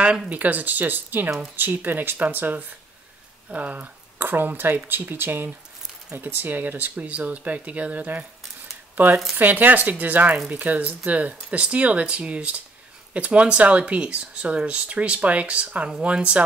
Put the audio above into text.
Because it's just, you know, cheap and expensive chrome type cheapy chain. I can see I got to squeeze those back together there. But fantastic design because the steel that's used, it's one solid piece. So there's three spikes on one solid.